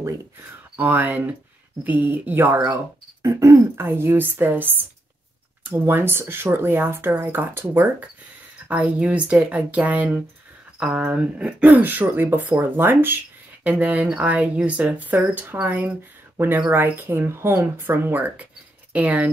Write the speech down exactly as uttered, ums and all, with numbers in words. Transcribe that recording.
On the yarrow. I used this once shortly after I got to work. I used it again um, shortly before lunch, and then I used it a third time whenever I came home from work. And